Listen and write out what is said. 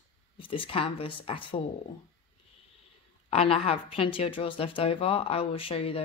with this canvas at all. And I have plenty of drawers left over. I will show you